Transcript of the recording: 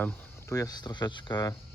Tu jest troszeczkę.